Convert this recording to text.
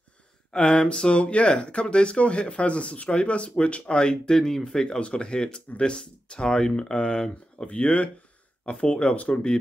So yeah, a couple of days ago, I hit 1,000 subscribers, which I didn't even think I was going to hit this time of year. I thought I was going to be